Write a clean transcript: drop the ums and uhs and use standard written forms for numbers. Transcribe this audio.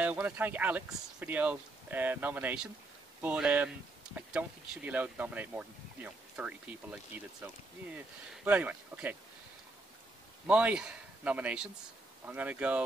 I want to thank Alex for the old nomination, but I don't think you should be allowed to nominate more than, you know, 30 people like he did, so yeah. But anyway, okay. My nominations, I'm going to go.